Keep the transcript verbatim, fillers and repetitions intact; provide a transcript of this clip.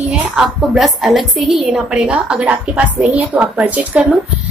है, आपको ब्रश अलग से ही लेना पड़ेगा। अगर आपके पास नहीं है तो आप परचेज कर लो।